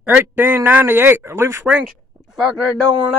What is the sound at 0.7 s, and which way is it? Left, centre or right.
Speech, right.